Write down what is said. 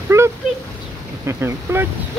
Plup. Pluk.